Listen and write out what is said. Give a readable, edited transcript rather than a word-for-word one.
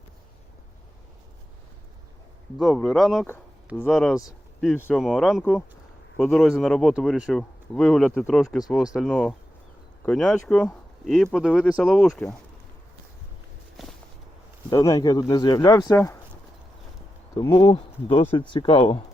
Добрий ранок. Зараз 6:30 ранку. По дорозі на роботу вирішив вигуляти трошки свого стального конячку і подивитися ловушки. Давненько я тут не з'являвся, тому досить цікаво.